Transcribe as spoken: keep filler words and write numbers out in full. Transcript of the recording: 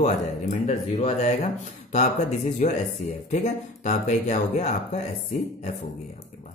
आ जाए, remainder zero आ जाएगा तो आपका this is your H C F, ठीक है। तो आपका ये क्या हो गया, आपका H C F हो गया आपके पास।